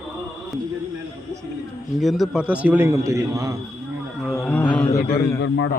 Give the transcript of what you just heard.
இங்கேருந்து பார்த்தா சிவலிங்கம் தெரியுமா? அங்க பாருங்க.